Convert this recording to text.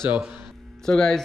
So guys,